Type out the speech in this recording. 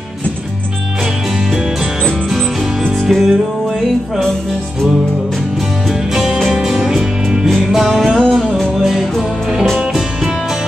Let's get away from this world. Be my runaway girl.